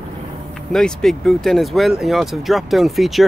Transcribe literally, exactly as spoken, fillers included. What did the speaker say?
Nice big boot then as well, and you also have drop down feature.